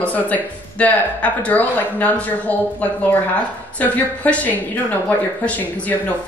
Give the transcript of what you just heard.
So it's like the epidural like numbs your whole like lower half. So if you're pushing, you don't know what you're pushing because you have no